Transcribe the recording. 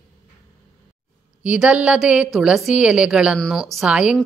ಇದಲ್ಲದೆ ತುಳಸಿ ಎಲೆಗಳನ್ನು.